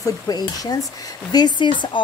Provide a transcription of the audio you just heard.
Food Creations. This is